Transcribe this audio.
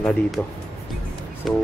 Na dito. So,